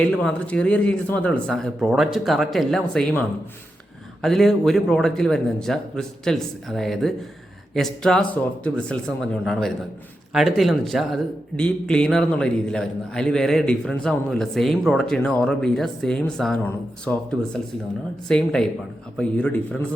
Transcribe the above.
പേരിൽ മാത്രം ചെറിയൊരു ചേഞ്ചസ് മാത്രമേ ഉള്ളൂ. പ്രോഡക്റ്റ് കറക്റ്റ് എല്ലാം സെയിം ആണ്. അതിൽ ഒരു പ്രോഡക്റ്റിൽ വരുന്നതെന്ന് വെച്ചാൽ ബ്രിസ്റ്റൽസ്, അതായത് extra soft bristles എന്ന് പറഞ്ഞുകൊണ്ടാണ് വരുന്നത്. അടുത്തതിലെന്ന് വെച്ചാൽ അത് ഡീപ്പ് ക്ലീനർ എന്നുള്ള രീതിയിലാണ് വരുന്നത്. അതിൽ വേറെ ഡിഫറൻസ് ഒന്നുമില്ല. സെയിം പ്രോഡക്റ്റ് തന്നെ ഓറൽ ബിയുടെ സെയിം സാധനമാണ്. സോഫ്റ്റ് ബ്രിസ്റ്റൽസിൽ പറഞ്ഞാൽ സെയിം ടൈപ്പാണ്. അപ്പോൾ ഈ ഒരു ഡിഫറൻസ്.